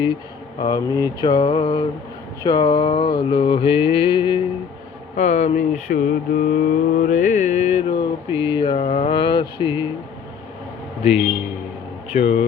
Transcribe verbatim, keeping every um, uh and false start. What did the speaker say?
আমি চঞ্চল হে, আমি সুদূরের পিয়াসী। দিন।